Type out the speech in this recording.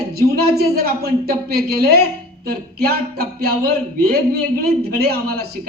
जीवनाचे जर आपण टप्पे केले तर त्या टप्प्यावर वेगवेगळे धडे आम्हाला शिकायला.